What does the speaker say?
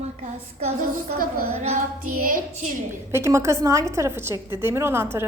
Makas, gazoz kapağı, raptiye, çivi. Peki makasın hangi tarafı çekti? Demir olan tarafı.